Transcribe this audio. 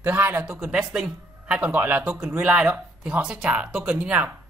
Thứ hai là token testing, hay còn gọi là token relay đó, thì họ sẽ trả token như thế nào?